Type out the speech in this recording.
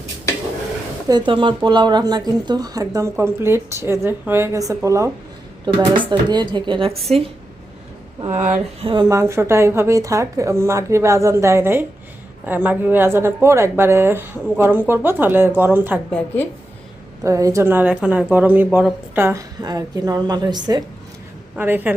তো এই তো আমার পোলাও রান্না কিন্তু একদম কমপ্লিট, এই যে হয়ে গেছে পোলাও। একটু বেরেস্তা দিয়ে ঢেকে রাখছি। আর মাংসটা এইভাবেই থাক, মাগরিবে আজান দেয় নাই, মাগরিবে আজানের পর একবারে গরম করব, তাহলে গরম থাকবে আর কি। তো এই জন্য আর এখন আর গরমই বরফটা আর কি নর্মাল হয়েছে। আর এখানে।